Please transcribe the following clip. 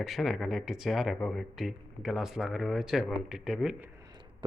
এখানে একটি চেয়ার এবং একটি গ্লাস লাগানো হয়েছে এবং একটি টেবিল। তো।